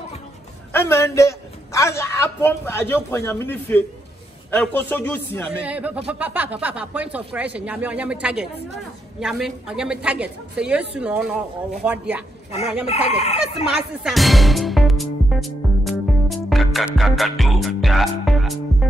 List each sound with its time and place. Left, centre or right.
0.7 s a man's voice: centre
5.6 s speech: centre
12.8 s speech: left
14.0 s music: centre